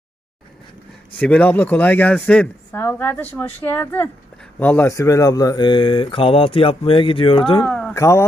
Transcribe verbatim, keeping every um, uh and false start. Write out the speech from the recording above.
Sibel abla kolay gelsin. Sağ ol kardeşim, hoş geldin. Vallahi Sibel abla e, kahvaltı yapmaya gidiyordum. Aa. Kahvaltı.